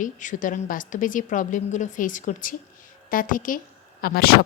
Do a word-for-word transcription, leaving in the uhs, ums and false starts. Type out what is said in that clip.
সুতরাং বাস্তবে যে প্রবলেমগুলো ফেস করছি তা থেকে আমার সব।